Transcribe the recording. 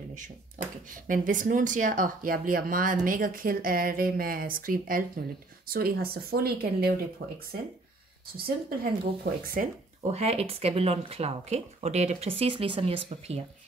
Relation. Okay, men hvis nogen siger, at jeg bliver meget mega ked af det med at skrive alt muligt, så I har selvfølgelig, I kan lave det på Excel. Så simpelthen gå på Excel og have et skabelon klar, okay? Og det er det præcis ligesom jeres papir.